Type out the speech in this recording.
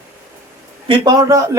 Piparda.